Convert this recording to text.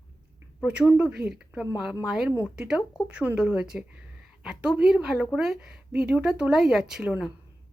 প্রচণ্ড ভিড়। মায়ের মূর্তিটাও খুব সুন্দর হয়েছে। এত ভিড়, ভালো করে ভিডিওটা তোলাই যাচ্ছিল না।